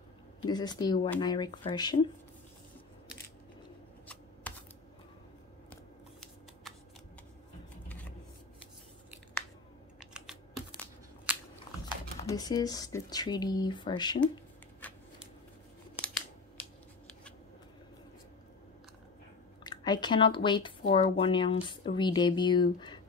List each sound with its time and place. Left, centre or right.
0.4 s speech: centre
4.1 s typing: centre
9.9 s typing: centre
12.2 s speech: centre
14.8 s shuffling cards: centre
19.6 s speech: centre